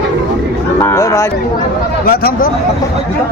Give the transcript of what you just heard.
ওই ভাই। ভাই থাম তো।